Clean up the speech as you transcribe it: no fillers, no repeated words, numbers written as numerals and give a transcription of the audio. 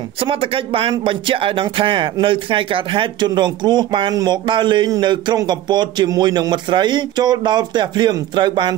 សមត្ថកិច្ចបានបញ្ជាក់ឲ្យដឹងថា នៅថ្ងៃកើតហេតុជនរងគ្រោះបានមកដើរលេងនៅក្រុងកំពតជាមួយនឹងមិត្តស្រី ចូលដល់ផ្ទះភ្លាមត្រូវបាន